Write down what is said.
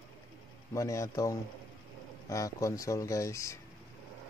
Mo ni atong console, guys.